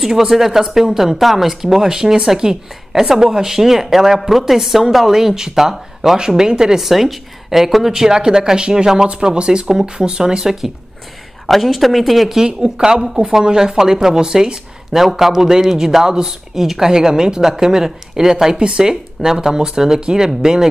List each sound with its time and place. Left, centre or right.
0.0 s a woman's voice: centre
12.4 s speech: right